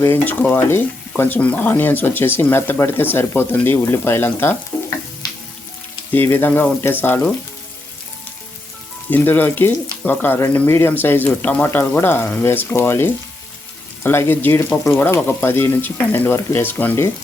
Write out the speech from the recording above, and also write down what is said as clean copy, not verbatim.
వేయించుకోవాలి. కొంచెం ఆనియన్స్ వచ్చేసి మెత్తబడితే సరిపోతుంది. ఉల్లిపాయలంతా ఈ విధంగా ఉంటే చాలు. ఇందులోకి ఒక 2 మీడియం సైజు టమాటాలు కూడా వేసుకోవాలి. అలాగే జీడిపప్పులు కూడా ఒక 10 నుంచి 12 వరకు వేసుకోండి.